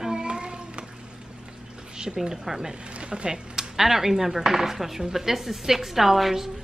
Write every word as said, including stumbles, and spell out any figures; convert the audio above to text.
Shipping department. Okay, I don't remember who this comes from, but this is six dollars.